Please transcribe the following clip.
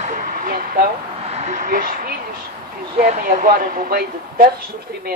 E então, os meus filhos, que gemem agora no meio de tantos sofrimentos,